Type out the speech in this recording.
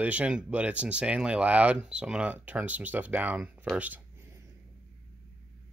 But it's insanely loud, so I'm gonna turn some stuff down first.